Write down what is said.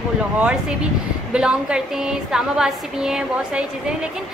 वो लाहौर से भी बिलोंग करते हैं, इस्लामाबाद से भी हैं, बहुत सारी चीज़ें हैं, लेकिन।